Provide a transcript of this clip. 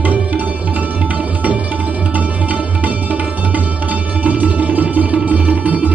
(no speech)